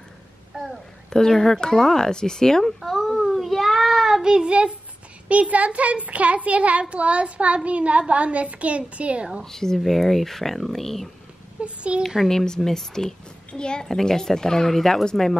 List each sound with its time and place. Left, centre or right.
1.3 s speech: centre
2.8 s child singing: centre
4.2 s speech: right
5.3 s a child's voice: right
9.4 s speech: centre
11.6 s a woman's voice: right
12.3 s speech: centre
13.5 s a child's voice: left
13.8 s speech: centre
14.7 s speech: centre